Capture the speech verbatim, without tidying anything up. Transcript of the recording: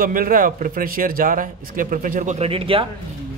मिल रहा है और प्रेफरेंस शेयर जा रहा है, इसलिए प्रेफरेंस शेयर को क्रेडिट किया।